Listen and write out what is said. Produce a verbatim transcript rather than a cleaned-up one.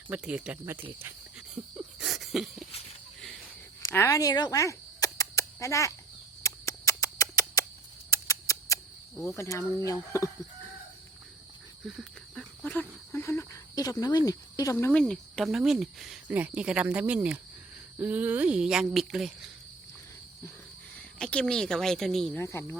มาถือกันมาถือกัน เอามานี่ลูกมา ไปได้ โอ้ปัญหามึงเหี่ยว อีดำน้ำมินนี่อีดำน้ำมินนี่ดำน้ำมินนี่เนี่ยนี่ก็ดำน้ำมินเนี่ย เอ้ยยางบิกเลย ไอ้เกมนี่ก็ไว้เท่านี้เนาะค่ะเนาะ